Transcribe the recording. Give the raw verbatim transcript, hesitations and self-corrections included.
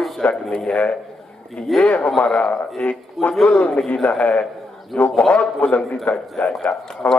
शक नहीं है कि ये हमारा एक उज्जवल नगीना है जो बहुत बुलंदी तक जाएगा। हमारा।